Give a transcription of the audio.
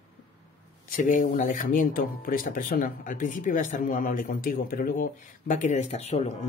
Se ve un alejamiento por esta persona. Al principio va a estar muy amable contigo, pero luego va a querer estar solo.